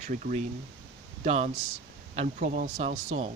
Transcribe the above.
Green, dance, and Provençal song.